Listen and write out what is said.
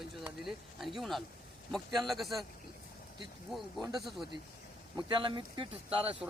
25,000 दिले आणि घेऊन आलो. मग त्यांना कसं ती गोंडसच होती. मग त्यांना मी पीठ चाराय सुरुवात.